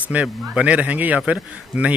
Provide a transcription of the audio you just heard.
में बने रहेंगे या फिर नहीं।